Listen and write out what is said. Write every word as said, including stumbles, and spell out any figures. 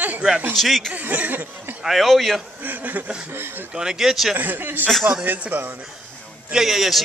Grab the cheek. I owe you. Gonna get you. She called his phone. Yeah, yeah, yeah. She.